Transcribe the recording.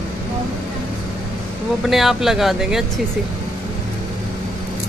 वो अपने आप लगा देंगे अच्छी सी।